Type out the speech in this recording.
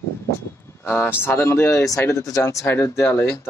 আর ছাদের মধ্যে সাইডে দিতে চান, সাইডের দেয়ালে।